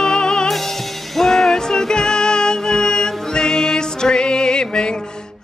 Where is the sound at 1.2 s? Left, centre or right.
Centre.